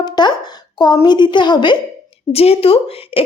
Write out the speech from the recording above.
কমই দিতে হবে, যেহেতু।